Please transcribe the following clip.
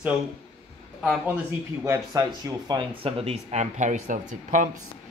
So on the ZP websites, you'll find some of these Amperistaltic pumps.